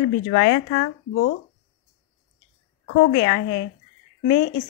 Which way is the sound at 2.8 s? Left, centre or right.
Left.